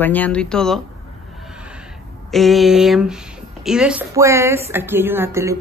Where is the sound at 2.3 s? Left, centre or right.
Centre.